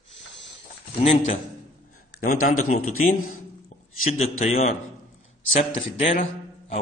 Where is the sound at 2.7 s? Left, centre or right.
Left.